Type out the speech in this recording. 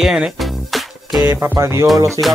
Viene, que papá Dios lo siga.